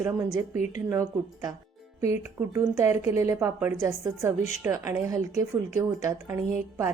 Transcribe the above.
म्हणजे पीठ न कुटता. पीठ कुटून तयार केलेले पापड जास्त चविष्ट आणि हलके फुलके होतात आणि हे एक.